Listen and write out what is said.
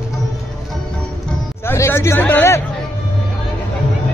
Excuse me brother.